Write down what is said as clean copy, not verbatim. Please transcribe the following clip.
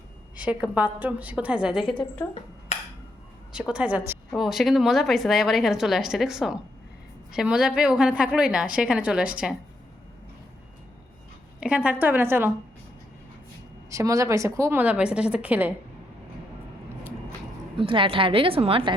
সে bathroom, সে কোথায় যায় দেখি তো একটু, সে কোথায় যাচ্ছে? ও, সে কিন্তু মজা পাইছে, তাই আবার এখানে চলে আসছে, দেখছো? সে মজা পেয়ে ওখানে থাকলোই না, সে এখানে চলে আসছে। এখানে থাকতে হবে না, চলো। সে মজা পাইছে, খুব মজা পাইছে এটার সাথে খেলে। টায়ার্ড হয়ে গেছে মা।